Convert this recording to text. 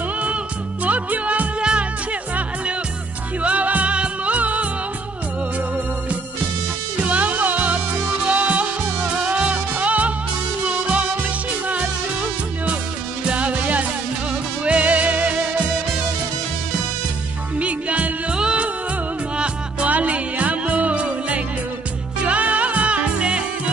မိုးပြောအောင်လာချက်ပါလို့ရွာပါမို့လွမ်းမောပူငိုဘောမရှိမှသူလို့လာပါရနော်ကွယ်မိကန်လို့မသွားလေရမို့လိုက်လို့ကြွားပါလေ။